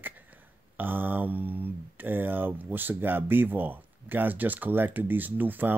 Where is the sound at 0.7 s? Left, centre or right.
Right.